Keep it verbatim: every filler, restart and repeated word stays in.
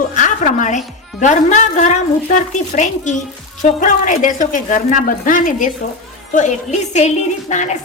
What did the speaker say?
આ પ્રમાણે ગરમા ગરમ ઉતરતી ફ્રેન્કી છોકરાઓને દેશો કે ઘરના બધાને દેશો તો એટલી સહેલી રીતના અને.